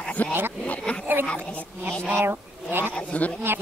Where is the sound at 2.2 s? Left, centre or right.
Right.